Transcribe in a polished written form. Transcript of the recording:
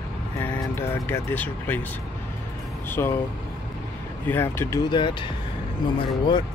and get this replaced. So you have to do that no matter what.